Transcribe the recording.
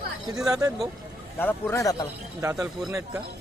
किती जात आहेत भाऊ? दादा, पूर्ण आहे दाताला. दाताला पूर्ण आहेत का?